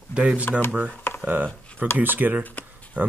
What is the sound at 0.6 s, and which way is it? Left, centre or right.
Speech, right.